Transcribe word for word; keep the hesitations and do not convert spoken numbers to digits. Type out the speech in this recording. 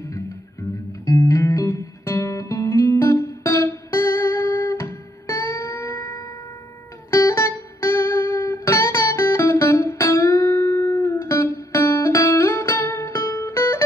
(no speech)